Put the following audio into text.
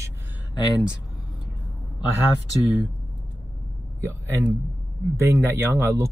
And I have to, and being that young, I look